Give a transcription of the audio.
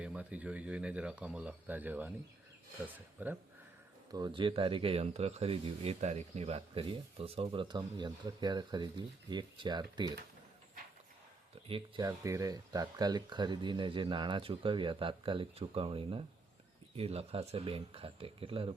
એમાંથી જોઈ જોઈને જ રકમો લખતા જવાની થશે, બરાબર? તો જે તારીખે યંત્ર ખરીદ્યું એ તારીખની વાત કરીએ તો સૌપ્રથમ યંત્ર ક્યારે ખરીદ્યું? 1/4/13. તો 1/4/13એ તાત્કાલિક ખરીદીને જે નાણાં ચૂકવ્યા તાત્કાલિક ચૂકવણીના, એ લખાશે બેંક ખાતે. કેટલા?